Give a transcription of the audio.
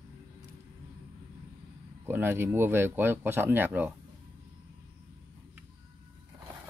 Con này thì mua về có sẵn nhạc rồi.